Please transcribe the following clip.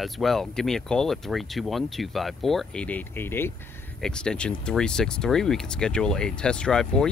As well, give me a call at 321-254-8888, extension 363. We can schedule a test drive for